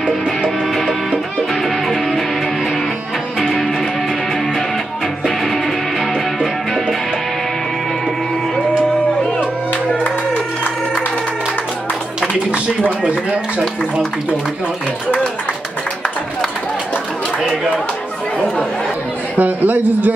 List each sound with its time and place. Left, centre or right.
1.5 s music: centre
3.3 s music: centre
5.2 s music: centre
13.1 s chopping: centre
19.3 s chatter: right